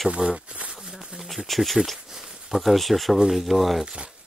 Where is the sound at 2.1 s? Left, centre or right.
Centre.